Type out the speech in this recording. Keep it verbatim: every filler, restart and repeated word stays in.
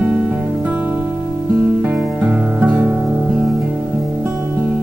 (no speech)